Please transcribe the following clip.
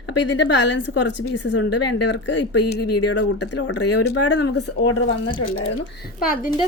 അപ്പോൾ ഇതിന്റെ ബാലൻസ് കുറച്ച് പീസസ് ഉണ്ട്. വേണ്ടവർക്ക് ഇപ്പോൾ ഈ വീഡിയോയുടെ കൂട്ടത്തിൽ ഓർഡർ ചെയ്യാം. ഒരുപാട് നമുക്ക് ഓർഡർ വന്നിട്ടുണ്ടായിരുന്നു. അപ്പോൾ അതിന്റെ